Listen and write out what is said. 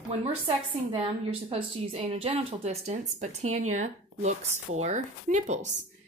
When we're sexing them, you're supposed to use anogenital distance, but Tanya looks for nipples.